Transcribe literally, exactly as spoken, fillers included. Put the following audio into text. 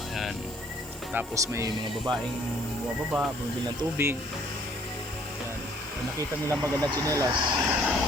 Ayan. Tapos may mga babaeng bumababa, bumibili ng tubig. Ayan. Kung nakita nila maganda tsinelas,